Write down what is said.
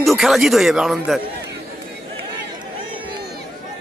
কিন্তু খেলা জিত হয়ে যাবে আনন্দের।